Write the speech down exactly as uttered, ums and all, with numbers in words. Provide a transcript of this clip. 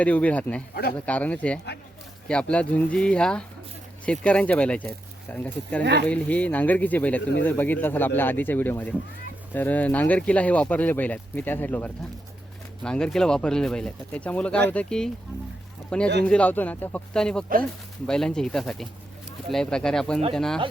कधी उभी राहत नाही. त्याचं कारणच हे आहे की आपल्या झुंजी ह्या शेतकऱ्यांच्या बैलाच्या आहेत, कारण का शेतकऱ्यांचे बैल हे नांगरकीचे बैल आहेत. तुम्ही जर बघितलं असाल आपल्या आधीच्या व्हिडिओमध्ये, तर नांगरकीला हे वापरलेले बैल आहेत. मी त्या साईडला उभारता, नांगरकीला वापरलेले बैल आहेत. तर त्याच्यामुळं काय होतं की आपण या झुंजी लावतो ना, त्या फक्त आणि फक्त बैलांच्या हितासाठी. कुठल्याही प्रकारे आपण त्यांना.